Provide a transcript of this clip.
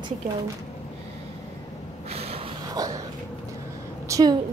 To go to.